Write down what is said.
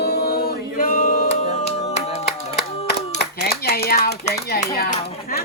You. แข็งใหญ่ยาว แข็งใหญ่ยาว